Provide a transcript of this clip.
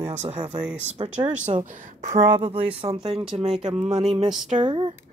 We also have a spritzer, so probably something to make a money mister.